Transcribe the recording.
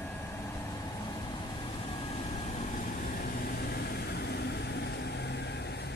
(no speech)